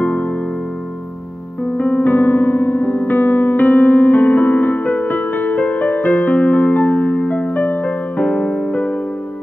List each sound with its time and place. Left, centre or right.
0.0 s music: left
1.8 s music: left
8.7 s music: left